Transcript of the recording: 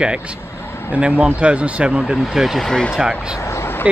Checks, and then 1,733 tax.